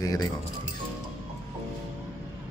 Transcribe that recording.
Kita tengok.